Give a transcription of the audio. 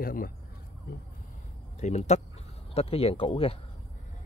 Không mà thì mình tách cái dàn cũ ra.